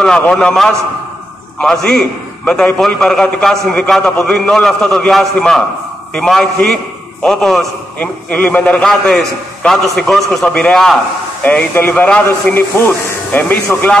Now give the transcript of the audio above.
Αγώνα μας μαζί με τα υπόλοιπα εργατικά συνδικάτα που δίνουν όλο αυτό το διάστημα τη μάχη, όπως οι λιμενεργάτες κάτω στην Κόσκο στον Πειραιά, οι τελιβεράδες στην eFood, εμείς ο κλάδος.